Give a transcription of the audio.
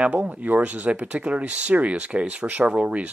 Campbell, yours is a particularly serious case for several reasons.